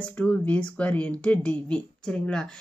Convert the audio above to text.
2v square into dv, சரிங்களா?